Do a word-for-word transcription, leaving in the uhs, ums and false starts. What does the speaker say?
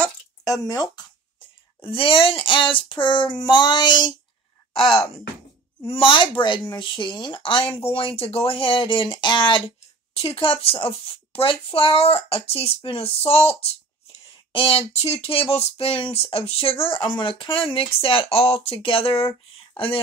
Of milk. Then, as per my, um, my bread machine, I am going to go ahead and add two cups of bread flour, a teaspoon of salt, and two tablespoons of sugar. I'm gonna kinda mix that all together, and then